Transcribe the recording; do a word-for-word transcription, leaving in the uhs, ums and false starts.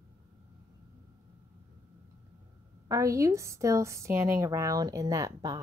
Are you still standing around in that box?